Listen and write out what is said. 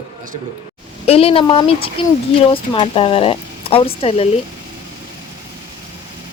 ಅಷ್ಟೇ ಬಿಡು. ಇಲ್ಲಿ ನಮ್ಮ ಮಾಮಿ ಚಿಕನ್ ಗೀ ರೋಸ್ಟ್ ಮಾಡ್ತಾ ಇದ್ದಾರೆ ಅವ್ರ ಸ್ಟೈಲಲ್ಲಿ.